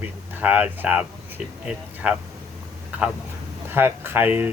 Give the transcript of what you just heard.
อินทรา31ครับ ถ้าใคร